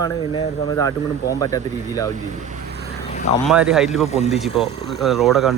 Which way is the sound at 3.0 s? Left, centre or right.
Centre.